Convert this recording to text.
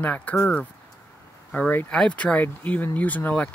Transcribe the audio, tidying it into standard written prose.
not curve. All right, I've tried even using